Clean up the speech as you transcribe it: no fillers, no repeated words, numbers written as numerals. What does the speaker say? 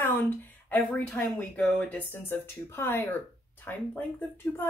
Every time we go a distance of 2 pi, or time length of 2 pi.